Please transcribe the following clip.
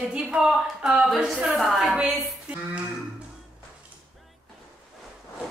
Tipo, poi ci sono tutti questi.